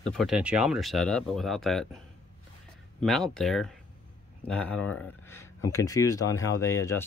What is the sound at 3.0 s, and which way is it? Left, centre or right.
Speech, centre.